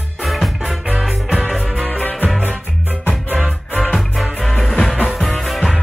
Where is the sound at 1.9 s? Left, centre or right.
Left.